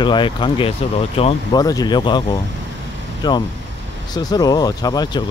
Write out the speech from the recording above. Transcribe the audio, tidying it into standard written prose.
과의 관계에서도 좀 멀어지려고 하고 좀 스스로 자발적으로.